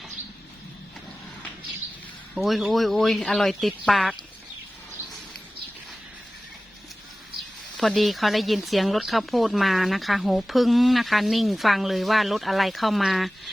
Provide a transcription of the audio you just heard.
โอ้ยโอ้ยโอ้ยอร่อยติดปาก พอดีเขาได้ยินเสียงรถข้าวโพดมานะคะ หูพึ่งนะคะ นิ่งฟังเลยว่ารถอะไรเข้ามา